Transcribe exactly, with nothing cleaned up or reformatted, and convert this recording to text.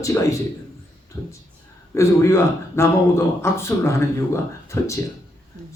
터치가 있어야 되는 거예요. 터치. 그래서 우리가 남하고도 악수를 하는 이유가 터치야.